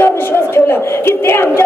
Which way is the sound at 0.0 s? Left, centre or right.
Left.